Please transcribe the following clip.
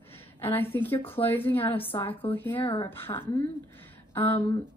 And I think you're closing out a cycle here or a pattern.